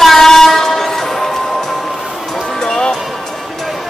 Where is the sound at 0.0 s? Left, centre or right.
Centre.